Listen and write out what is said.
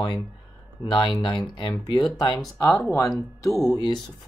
0.99 ampere times R12 is